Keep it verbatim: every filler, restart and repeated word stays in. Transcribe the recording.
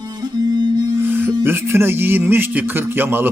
Üstüne giyinmişti kırk yamalı.